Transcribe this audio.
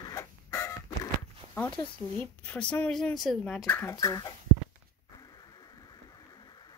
I'll just leap. For some reason it says magic pencil.